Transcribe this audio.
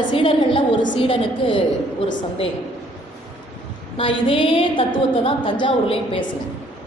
சீடர்களில் ஒரு சீடனுக்கு ஒரு சந்தேகம். நான் இதே தத்துவத்தை தான் தஞ்சாவூர்லேயும் பேசினேன்.